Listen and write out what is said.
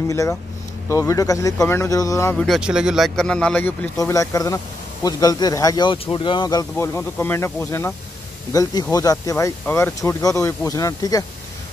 मिलेगा। तो वीडियो कैसी लगी कमेंट में जरूर बताना। वीडियो अच्छी लगी लाइक करना, ना लगी प्लीज़ तो भी लाइक कर देना। कुछ गलती रह गया हो, छूट गया हो, गलत बोल गया हो तो कमेंट में पूछ लेना, गलती हो जाती है भाई, अगर छूट गया हो तो वही पूछ लेना, ठीक है।